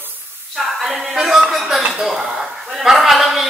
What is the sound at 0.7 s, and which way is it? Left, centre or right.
Music, centre.